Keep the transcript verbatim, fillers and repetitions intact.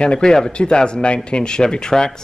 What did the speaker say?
We have a two thousand nineteen Chevy Trax.